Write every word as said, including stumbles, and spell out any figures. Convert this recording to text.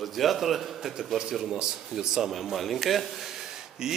Радиаторы. Эта квартира у нас идет самая маленькая. И